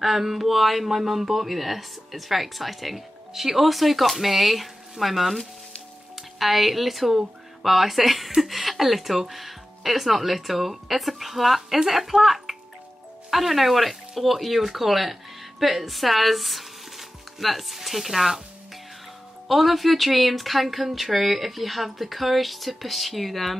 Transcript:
Why my mum bought me this. It's very exciting. She also got me, my mum, a little, well, I say a little, it's not little, it's a plaque. Is it a plaque? I don't know what you would call it, but it says, let's take it out. All of your dreams can come true if you have the courage to pursue them.